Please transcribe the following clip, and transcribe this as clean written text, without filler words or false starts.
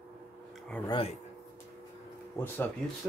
All right. What's up, YouTube?